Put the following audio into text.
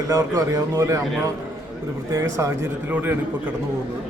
എല്ലാവർക്കും അറിയാവുന്ന പോലെ അമ്മ ഒരു പ്രത്യേക സാഹചര്യത്തിലൂടെയാണ് ഇപ്പോൾ കടന്നു പോകുന്നത്.